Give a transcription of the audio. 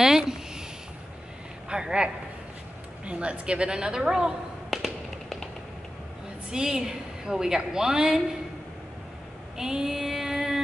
All right, and let's give it another roll. Let's see. Oh, we got one and